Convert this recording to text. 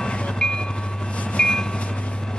(no speech)